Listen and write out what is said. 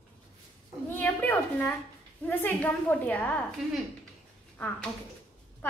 நீ எப்படி ஒட்டுன? இந்த சைடு கம் போட்டியா? ஆ, ஓகே.